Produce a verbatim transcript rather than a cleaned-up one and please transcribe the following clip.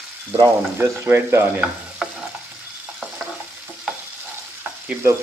Brown, just sweat the onion. Keep the